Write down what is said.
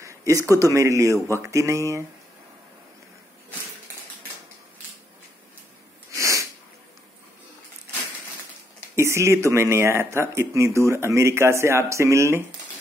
इसको तो मेरे लिए वक्त ही नहीं है। इसलिए तो मैंने आया था इतनी दूर अमेरिका से आपसे मिलने।